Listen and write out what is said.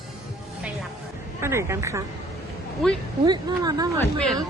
ไปรับ ไปไหนกันคะ อุ้ย อุ้ยน่ารักน่ารักนะ